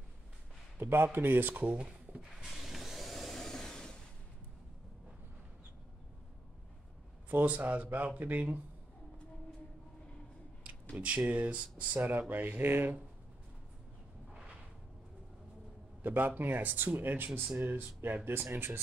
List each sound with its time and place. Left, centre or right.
0.7 s speech: right
1.7 s a sound: right
2.3 s vehicle: centre
7.2 s speech: right
11.0 s speech: right
12.0 s speech: right
14.3 s a sound: centre
16.0 s speech: right